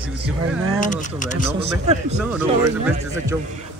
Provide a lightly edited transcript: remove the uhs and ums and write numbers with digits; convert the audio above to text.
Sorry, man. No, it's all right. No, man. No, no worries. It's just a joke.